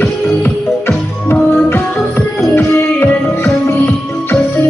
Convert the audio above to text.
莫道岁月人生地，这。